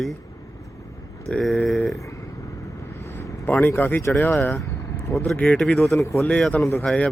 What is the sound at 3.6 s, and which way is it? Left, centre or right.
Speech, left.